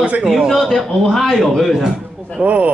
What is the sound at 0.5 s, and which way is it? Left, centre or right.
A man's voice, centre.